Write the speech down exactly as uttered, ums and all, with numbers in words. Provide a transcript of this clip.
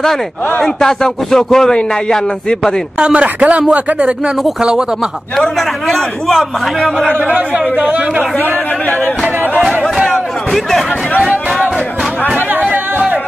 Badane intaasaan ku soo koobaynaa, ayaanan sii badin. Marax kalaam waa ka dheragnaa, nugu kala wada maha. War madax kalaamku waa maxay?